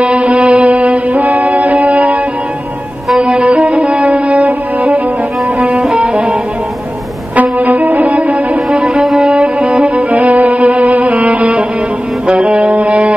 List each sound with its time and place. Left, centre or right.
0.0 s music: right
3.2 s music: right
3.9 s music: right
5.6 s music: centre
7.3 s music: right
8.9 s music: centre
9.6 s music: right